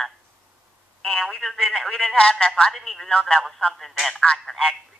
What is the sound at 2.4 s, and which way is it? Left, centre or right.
Speech, centre.